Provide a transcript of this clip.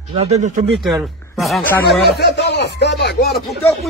Lá dentro do cemitério. Arrancaram ela. Você tá lascado agora, porque eu